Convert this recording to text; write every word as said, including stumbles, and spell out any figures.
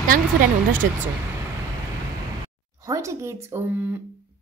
Danke für deine Unterstützung. Heute geht's um